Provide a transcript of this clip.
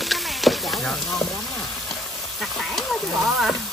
Cái cháo này ngon lắm à. Đặc sản đó chứ bộ à.